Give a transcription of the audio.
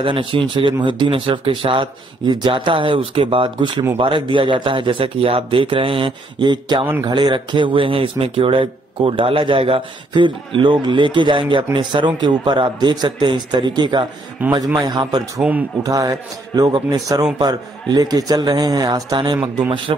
नशीन सैयद मोहिउद्दीन अशरफ के साथ ये जाता है। उसके बाद गुस्ल मुबारक दिया जाता है। जैसा कि आप देख रहे हैं ये 51 घड़े रखे हुए हैं, इसमें केवड़े को डाला जाएगा, फिर लोग लेके जाएंगे अपने सरों के ऊपर। आप देख सकते हैं इस तरीके का मजमा यहाँ पर झूम उठा है, लोग अपने सरों पर लेके चल रहे हैं आस्थाने मखदूम अशरफ।